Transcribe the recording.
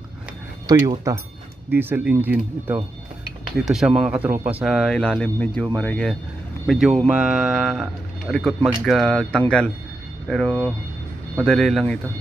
Toyota diesel engine ito. Dito siya mga katropa sa ilalim, medyo marige, medyo marikot magtanggal, pero madali lang ito.